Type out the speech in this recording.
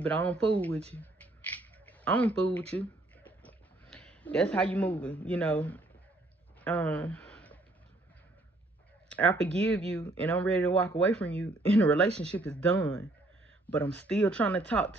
But I don't fool with you. I don't fool with you. That's how you moving, you know. I forgive you and I'm ready to walk away from you and the relationship is done. But I'm still trying to talk to